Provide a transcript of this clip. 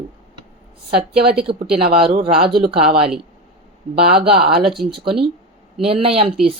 సత్యవతికి పుట్టినవారు రాజులు కావాలి. బాగా ఆలోచించుకొని నిర్ణయం తీసుకో.